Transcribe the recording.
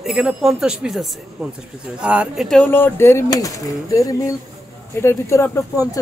এখানে 50 পিস আছে। 50 পিস রয়েছে। আর এটা হলো dairy milk, dairy milk এটার ভিতরে আপনার 50।